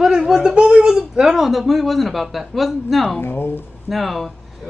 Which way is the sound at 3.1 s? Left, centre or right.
Left.